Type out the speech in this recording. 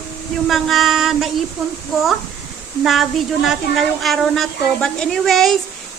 Yung mga naipon ko na video natin ngayong araw na to. But anyways,